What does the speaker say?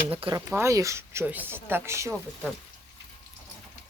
Накрапає щось. Так, що ви там?